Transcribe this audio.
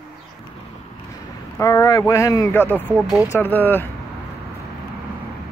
All right, went ahead and got the 4 bolts out of the